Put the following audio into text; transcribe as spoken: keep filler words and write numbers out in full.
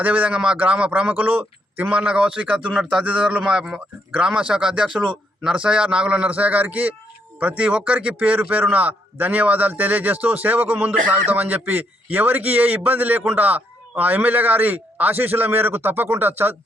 అదేవిధంగా మా గ్రామ ప్రముఖులు తిమ్మన్న కావచ్చు, ఇక్కడ ఉన్న తదితరులు, మా గ్రామ శాఖ అధ్యక్షులు నరసయ్య, నాగుల నరసయ్య గారికి, ప్రతి ఒక్కరికి పేరు పేరున ధన్యవాదాలు తెలియజేస్తూ సేవకు ముందు సాగుతామని చెప్పి, ఎవరికి ఏ ఇబ్బంది లేకుండా ఎమ్మెల్యే గారి ఆశీస్సుల మేరకు తప్పకుండా.